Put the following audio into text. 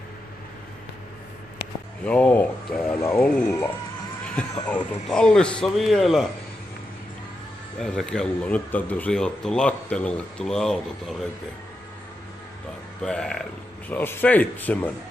Joo, täällä ollaan. Auto tallissa vielä. Tää se kello. Nyt täytyy sijoittaa lattialle, kun tulee auto taas eteen. Tai päälle. Se on 7.